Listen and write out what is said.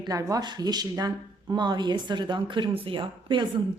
Var. Yeşilden maviye, sarıdan kırmızıya, beyazın.